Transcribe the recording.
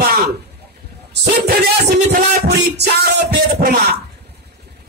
शुद्ध देश मिथिलापुरी चारों वेद प्रमाण।